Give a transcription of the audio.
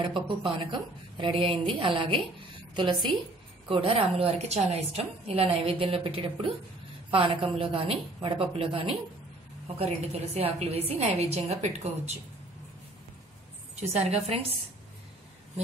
వడపప్పు పానకం రెడీ అయింది. అలాగే తులసి కూడా రాముల వారికి చాలా ఇష్టం. ఇలా నైవేద్యంలో పెట్టేటప్పుడు పానకంలో కానీ వడపప్పులో కానీ ఒక 2 తులసి ఆకులు వేసి నైవేద్యంగా పెట్టుకోవచ్చు. చూసారుగా ఫ్రెండ్స్.